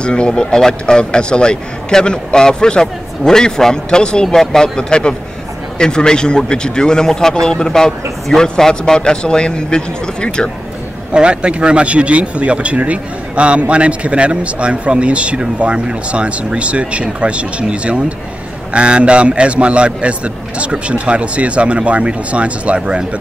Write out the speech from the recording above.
President-elect of SLA. Kevin, first off, where are you from? Tell us a little bit about the type of information work that you do, and then we'll talk a little bit about your thoughts about SLA and visions for the future. All right, thank you very much, Eugene, for the opportunity. My name's Kevin Adams. I'm from the Institute of Environmental Science and Research in Christchurch in New Zealand. And as the description title says, I'm an environmental sciences librarian, but